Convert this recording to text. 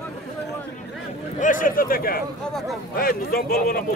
Ey Sherzod aka. Hey, Nizom polvon.